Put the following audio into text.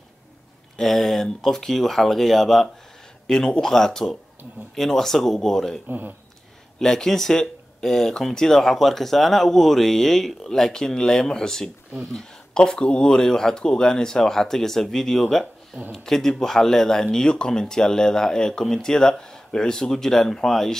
Qofkii waxaa laga yaabaa inuu u qaato inuu asaga ugu horeeyo, laakiinse commentiyada waxaa ku arkaysaa "Anaa ugu horeeyey, laakiin lama xusin." Qofka ugu horeeyay waxaad ku ogaanaysaa, waxaad tegaysaa videoga, kadib waxaad leedahay new comment yaad leedahay. Commentiyada waxay isugu jiraan, muxuu aha.